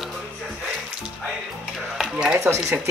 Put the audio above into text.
Y a esto sí se